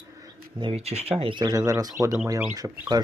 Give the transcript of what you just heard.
Не відчищається. Вже зараз ходимо, я вам ще покажу.